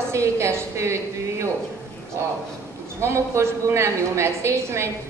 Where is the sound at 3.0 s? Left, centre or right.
Right.